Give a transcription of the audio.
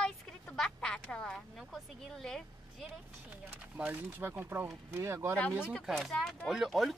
Escrito batata lá, não consegui ler direitinho. Mas a gente vai comprar o ver agora mesmo em casa. Pesado. Olha o